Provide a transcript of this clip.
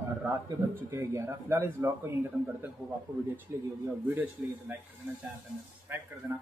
रात के बज चुके हैं 11। फिलहाल इस ब्लॉग को यहीं खत्म करते हो। आपको वीडियो अच्छी लगी होगी और वीडियो अच्छी लगी तो लाइक कर देना, चैनल करना सब्सक्राइब कर देना।